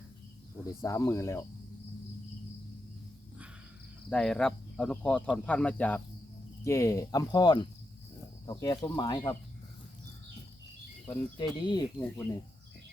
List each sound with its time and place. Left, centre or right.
0.8 s speech: centre
4.1 s speech: centre
11.1 s speech: centre